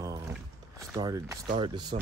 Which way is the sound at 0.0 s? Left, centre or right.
Centre.